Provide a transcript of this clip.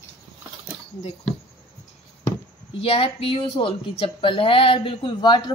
देखो, यह PU soul की चप्पल है और बिल्कुल वाटर।